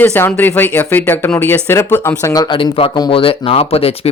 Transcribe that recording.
735 FI டிராக்டர்னுடைய சிறப்பு அம்சங்கள் அப்படின்னு பார்க்கும்போது 40 HP.